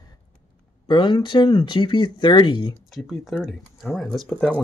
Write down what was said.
Burlington GP30. GP30. All right, let's put that one.